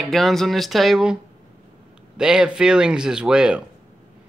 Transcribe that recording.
Guns on this table, they have feelings as well.